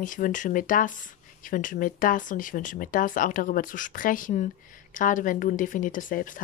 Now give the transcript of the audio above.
Ich wünsche mir das, ich wünsche mir das und ich wünsche mir das, auch darüber zu sprechen, gerade wenn du ein definiertes Selbst hast.